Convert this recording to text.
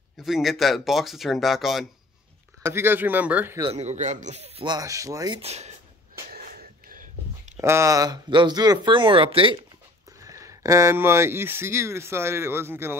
If we can get that box to turn back on. If you guys remember, here, let me go grab the flashlight. I was doing a firmware update, and my ECU decided it wasn't going to